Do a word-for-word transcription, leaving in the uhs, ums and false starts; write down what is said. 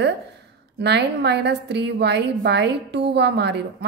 Nine minus three y by டூவாக மாறிடும்.